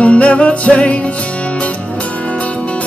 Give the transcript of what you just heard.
Never change.